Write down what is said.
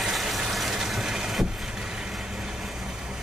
(no speech)